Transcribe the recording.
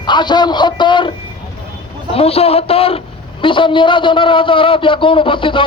Asem হত্যার, মুসা হত্যার বিচার নিয়েরে অনরার হাছে আঁরা বেগ্গুন উপস্থিত।